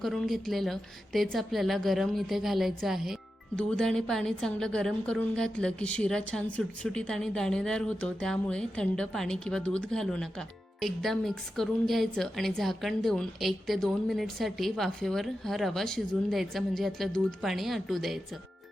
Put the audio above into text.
करून घेतलेलं तेच आपल्याला गरम इथे घालायचं आहे. दूध आणि पाणी चांगलं गरम करून घातलं की शिरा छान सुटसुटीत आणि दाणेदार होतो, त्यामुळे थंड पाणी किंवा दूध घालू नका. एकदा मिक्स करून घ्यायचं आणि झाकण देऊन 1 ते 2 मिनिटसाठी वाफेवर हा रवा शिजवून द्यायचा, म्हणजे यातलं दूध पाणी आटू द्यायचं.